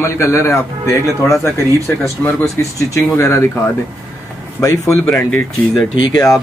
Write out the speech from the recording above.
Colour है, आप देख ले थोड़ा सा करीब से कस्टमर को इसकी स्टिचिंग वगैरह दिखा दें भाई, फुल ब्रांडेड चीज़ है, ठीक है। आप।